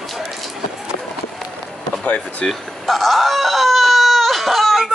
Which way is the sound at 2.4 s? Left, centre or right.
Centre.